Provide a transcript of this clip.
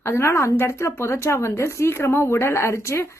அதனால அந்த இடத்துல புதைச்சா வந்து சீக்கிரமா உடல் அரிச்சு.